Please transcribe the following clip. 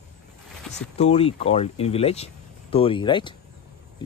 It's a tori called in village. Tori, right?